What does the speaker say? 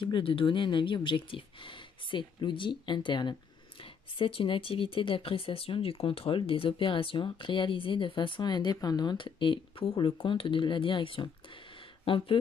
De donner un avis objectif. C. L'audit interne. C'est une activité d'appréciation du contrôle des opérations réalisée de façon indépendante et pour le compte de la direction. On peut